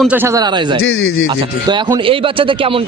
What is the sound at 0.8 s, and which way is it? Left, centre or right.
Speech, left.